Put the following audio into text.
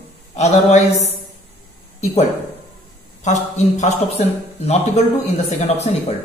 Otherwise equal to. In first option not equal to, in the second option equal to.